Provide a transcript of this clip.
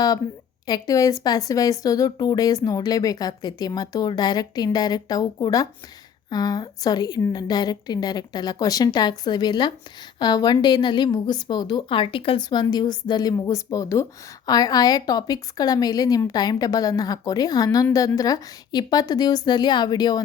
Active voice, passive ವಾಯ್ಸ್ದು 2 days ನೋಡಲೇಬೇಕಾಗ್ತೈತಿ. ಮತ್ತು direct, indirect ಅವು ಕೂಡ, ಸಾರಿ, ಡೈರೆಕ್ಟ್ ಇಂಡೈರೆಕ್ಟ್ ಅಲ್ಲ, ಕ್ವಶನ್ ಟ್ಯಾಗ್ಸ್ ಇವೆಲ್ಲ ಒನ್ ಡೇನಲ್ಲಿ ಮುಗಿಸ್ಬೋದು. ಆರ್ಟಿಕಲ್ಸ್ ಒಂದು ದಿವಸದಲ್ಲಿ ಮುಗಿಸ್ಬೋದು. ಆಯಾ ಟಾಪಿಕ್ಸ್ಗಳ ಮೇಲೆ ನಿಮ್ಮ ಟೈಮ್ ಟೇಬಲನ್ನು ಹಾಕೋರಿ. 11 ಅಂದ್ರೆ 20 ದಿವಸದಲ್ಲಿ ಆ ವಿಡಿಯೋ.